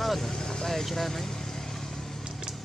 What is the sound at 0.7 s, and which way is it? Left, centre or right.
Vehicle, centre.